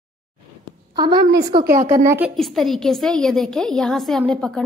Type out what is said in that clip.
अब हमने इसको क्या करना है कि इस तरीके से ये देखें, यहाँ से हमने पकड़।